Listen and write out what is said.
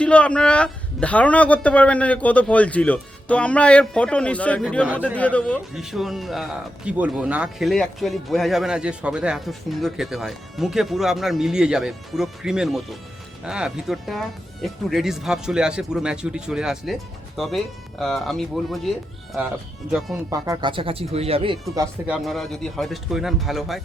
ছিল, আপনারা ধারণা করতে পারবেন না যে কত ফল ছিল। তো আমরা এর ফটো নিশ্চয়ই ভিডিওর মধ্যে দিয়ে দেবো। ভীষণ কি বলবো, না খেলে অ্যাকচুয়ালি বোঝা যাবে না যে সবেদা এত সুন্দর খেতে হয়। মুখে পুরো আপনার মিলিয়ে যাবে, পুরো ক্রিমের মতো। হ্যাঁ, ভিতরটা একটু রেডিশ ভাব চলে আসে পুরো ম্যাচিউরিটি চলে আসলে। তবে আমি বলবো যে যখন পাকার কাছাকাছি হয়ে যাবে একটু গাছ থেকে আপনারা যদি হারভেস্ট করে নেন ভালো হয়।